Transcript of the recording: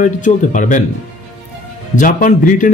এটি চলতে পারবেন। Japan, Britain.